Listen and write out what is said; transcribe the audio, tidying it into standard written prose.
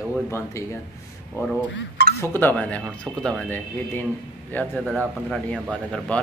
او وی بند تھی ڳئے۔ اور او سکدا ویندے، ہݨ سکدا ویندے۔ ودن زیادہ سے زیادہ 10، 15 ݙینہاں بعد اگر بارش۔